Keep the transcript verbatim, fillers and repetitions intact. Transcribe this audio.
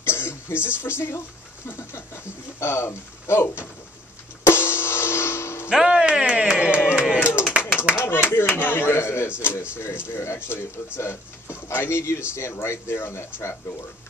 Is this for sale? Um, oh. Hey! It's louder up here, isn't it? Yeah, it is, it is. Here, here. Actually, let's, uh, I need you to stand right there on that trap door.